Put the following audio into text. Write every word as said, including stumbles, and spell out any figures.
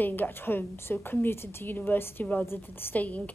Staying at home, so commuting to university rather than staying.